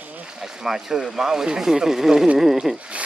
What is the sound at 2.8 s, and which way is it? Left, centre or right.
Rub, right.